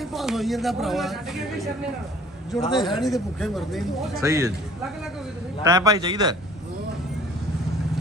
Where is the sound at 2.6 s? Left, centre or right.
Centre.